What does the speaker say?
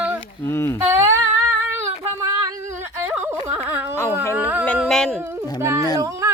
อืม เออประมาณ เอาให้มันแม่น ให้มันแม่น ลงมา